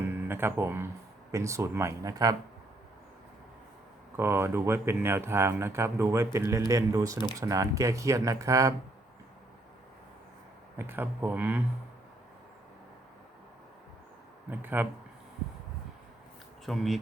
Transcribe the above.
นะครับผมเป็นสูตรใหม่นะครับ ก็ดูไว้เป็นแนวทางนะครับ ดูไว้เป็นเล่นๆ ดูสนุกสนานแก้เครียดนะครับ นะครับผม นะครับ ช่วงนี้